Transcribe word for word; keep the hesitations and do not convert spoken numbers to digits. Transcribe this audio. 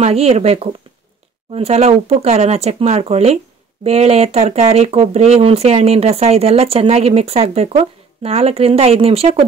ಆಗಿ ಇರಬೇಕು. ಒಂದು ಸಲ ಉಪ್ಪು ಖಾರನ ಚೆಕ್ ಮಾಡ್ಕೊಳ್ಳಿ. ಬೇಳೆ, ತರಕಾರಿ, ಕೊಬ್ಬರಿ, ಹುಣಸೆ ಹಣ್ಣಿನ ರಸ ಇದೆಲ್ಲ ಚೆನ್ನಾಗಿ ಮಿಕ್ಸ್ ಆಗಬೇಕು. ನಾಲ್ಕರಿಂದ ಐದು ನಿಮಿಷ ಕುದ್.